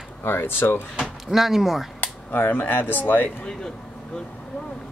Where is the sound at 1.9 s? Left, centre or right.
Left.